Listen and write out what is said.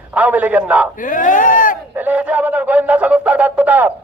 আওয়ামী লীগের না। তাহলে এই যে আমাদের গোয়েন্দা সংস্থার ব্যর্থতা।